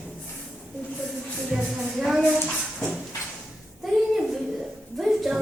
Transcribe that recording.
Що тут ще я загляну? Та я не вивчала.